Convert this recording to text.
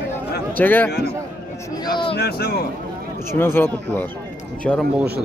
Nechaga? Yaxshi narsa bu. 3 million so'rab turibdilar. 3,5 bo'lishi.